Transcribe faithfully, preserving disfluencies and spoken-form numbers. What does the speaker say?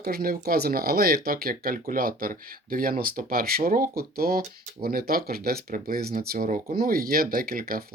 Також не вказано, але так як калькулятор дев'яносто першого року, то вони також десь приблизно цього року. Ну і є декілька.